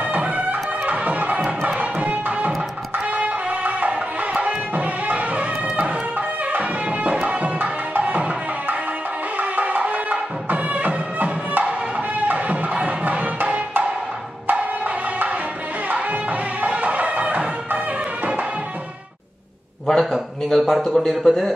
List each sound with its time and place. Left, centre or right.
0.1 s music: right
1.6 s tabla: right
3.2 s music: right
12.7 s music: right
16.6 s music: right
19.9 s a sound: centre